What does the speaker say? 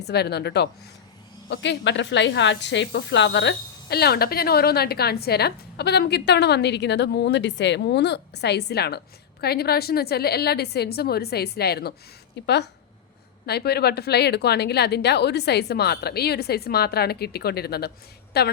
വരുന്നുണ്ട് കേട്ടോ. Okay, butterfly, heart shape, flower എല്ലാം ഉണ്ട്. അപ്പോൾ ഞാൻ ഓരോന്നായിട്ട് കാണിച്ചു തരാം. അപ്പോൾ നമുക്ക് ഇത്തവണ വന്നിരിക്കുന്നത് മൂന്ന് ഡിസൈൻ, മൂന്ന് സൈസിലാണ്. കഴിഞ്ഞ പ്രാവശ്യം എന്ന് വെച്ചാൽ എല്ലാ ഡിസൈൻസും ഒരു സൈസിലായിരുന്നു. ഇപ്പോൾ ഒരു ബട്ടർഫ്ലൈ എടുക്കുവാണെങ്കിൽ അതിന്റെ ഒരു സൈസ് മാത്രം, ഈ ഒരു സൈസ് മാത്രമാണ് കിട്ടിക്കൊണ്ടിരുന്നത്. ഇത്തവണ.